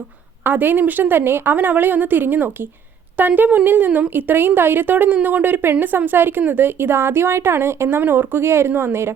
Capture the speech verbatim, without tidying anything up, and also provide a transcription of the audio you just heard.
അതേ നിമിഷം തന്നെ അവൻ അവളെ ഒന്ന് തിരിഞ്ഞു നോക്കി. തന്റെ മുന്നിൽ നിന്നും ഇത്രയും ധൈര്യത്തോടെ നിന്നുകൊണ്ട് ഒരു പെണ്ണ് സംസാരിക്കുന്നത് ഇതാദ്യമായിട്ടാണ് എന്നവൻ ഓർക്കുകയായിരുന്നു അന്നേരം.